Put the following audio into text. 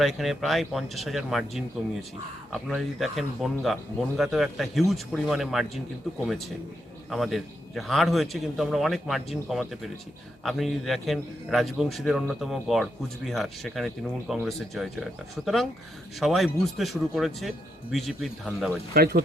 এখানে প্রায় 50,000 মার্জিন কমিয়েছি। আপনারা যদি দেখেন বনগাঁতেও একটা হিউজ পরিমাণে মার্জিন কিন্তু কমেছে। আমাদের যে হার হয়েছে কিন্তু আমরা অনেক মার্জিন কমাতে পেরেছি। আপনি যদি দেখেন রাজবংশীদের অন্যতম গড় কুচবিহার, সেখানে তৃণমূল কংগ্রেসের জয় জয়কার। সুতরাং সবাই বুঝতে শুরু করেছে বিজেপির ধান্দাবাজি।